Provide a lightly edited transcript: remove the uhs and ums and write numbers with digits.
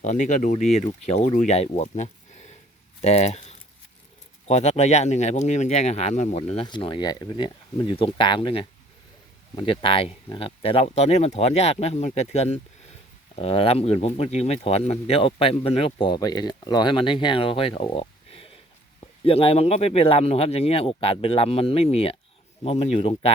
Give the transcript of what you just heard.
ตอนนี้ก็ดูดีดูเขียวดูใหญ่อวบนะ แต่ พอสักระยะหนึ่งไงพวกนี้มันแย่งอาหารมันหมดแล้วนะหน่อยใหญ่พวกนี้มันอยู่ตรงกลางด้วยไง มันจะตายนะครับ แต่เราตอนนี้มันถอนยากนะมันกระเทือน ลำอื่นผมก็จริงไม่ถอนมันเดี๋ยวเอาไปมันก็ป่อไปเองรอให้มันแห้งๆแล้วค่อยเอาออก ยังไงมันก็ไม่เป็นลำนะครับ อย่างเงี้ยโอกาสเป็นลำมันไม่มีอ่ะเพราะมันอยู่ตรงกลาง